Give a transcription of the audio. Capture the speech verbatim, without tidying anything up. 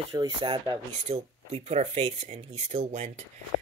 It's really sad that we still, we put our faith and he still went.